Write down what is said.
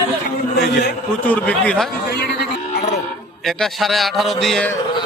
এই যে প্রচুর বিক্রি হয়। এটা 18.5 দিয়ে।